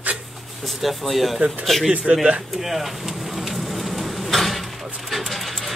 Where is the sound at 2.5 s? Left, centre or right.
Centre.